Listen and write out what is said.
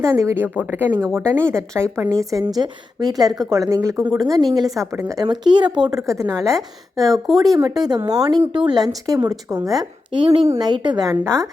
தான் இந்த வீடியோ போட்டிருக்கேன். நீங்கள் உடனே இதை ட்ரை பண்ணி செஞ்சு வீட்டில் இருக்க குழந்தைங்களுக்கும் கொடுங்க, நீங்களும் சாப்பிடுங்க. நம்ம கீரை போட்டிருக்கிறதுனால கூடிய மட்டும் இதை மார்னிங் டு லஞ்சுக்கே முடிச்சுக்கோங்க. ஈவினிங் நைட்டு வேண்டாம்.